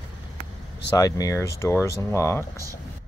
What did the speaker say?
Side mirrors, doors, and locks.